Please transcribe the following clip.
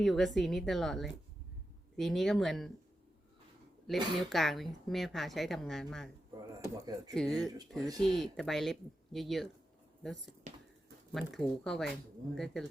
อยู่กับสีนี้ตลอดเลย สีนี้ก็เหมือนเล็บนิ้วกลางนี่แม่พาใช้ทำงานมาก Right, like a ถือที่ตะไบเล็บเยอะๆ แล้วมันถูเข้าไป มันก็จะ